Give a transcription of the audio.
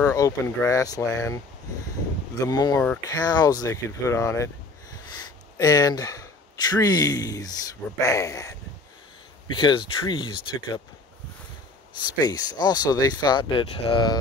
Open grassland, the more cows they could put on it. And trees were bad because trees took up space. Also, they thought that